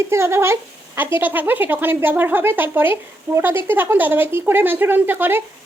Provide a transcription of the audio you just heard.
দিচ্ছে দাদাভাই, আর যেটা থাকবে সেটা ওখানে ব্যবহার হবে। তারপরে পুরোটা দেখতে থাকুন দাদাভাই কী করে ম্যাচুরনটা করে।